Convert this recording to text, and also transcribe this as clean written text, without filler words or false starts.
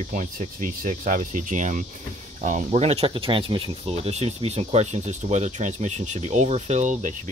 3.6 V6, obviously GM. We're going to check the transmission fluid. There seems to be some questions as to whether transmission should be overfilled, they should be